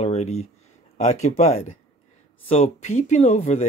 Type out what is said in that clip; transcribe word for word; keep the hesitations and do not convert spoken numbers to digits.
Already occupied. So peeping over the